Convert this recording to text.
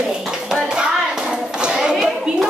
But I'm But